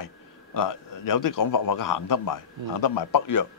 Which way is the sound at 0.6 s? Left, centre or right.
Left.